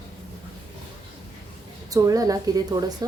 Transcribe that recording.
चोळलं ना की ते थोडंसं.